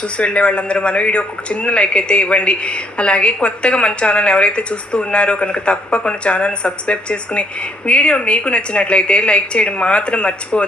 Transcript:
చూసి వెళ్ళే వాళ్ళందరూ మన వీడియో ఒక చిన్న లైక్ అయితే ఇవ్వండి. అలాగే కొత్తగా మన ఛానల్ ఎవరైతే చూస్తూ ఉన్నారో కనుక తప్పకుండా ఛానల్ని సబ్స్క్రైబ్ చేసుకుని వీడియో మీకు నచ్చినట్లయితే లైక్ చేయడం మాత్రం మర్చిపోవద్దు.